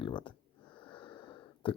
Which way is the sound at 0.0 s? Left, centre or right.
Left.